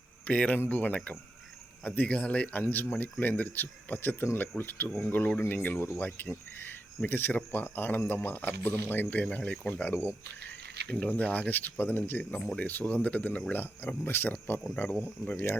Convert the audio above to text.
பேரன்பு வணக்கம். அதிகாலை 5 மணிக்குள்ளே எந்திரிச்சு பச்சை தண்ணியில் குளிச்சுட்டு உங்களோடு நீங்கள் ஒரு வாக்கிங். மிக சிறப்பாக, ஆனந்தமாக, அற்புதமாக இன்றைய நாளை கொண்டாடுவோம். இன்று வந்து ஆகஸ்ட் 15 நம்முடைய சுதந்திர தின விழா ரொம்ப சிறப்பாக கொண்டாடுவோம். இன்று வியாழ.